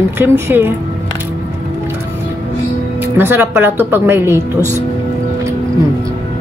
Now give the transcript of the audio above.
Kimchi. Masarap pala to pag may lettuce.